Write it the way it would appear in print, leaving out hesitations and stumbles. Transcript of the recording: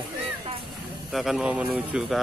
Kita akan mau menuju ke